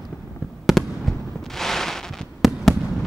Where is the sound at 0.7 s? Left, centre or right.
Centre.